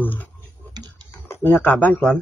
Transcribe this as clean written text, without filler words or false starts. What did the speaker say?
บรรยากาศบ้านสวน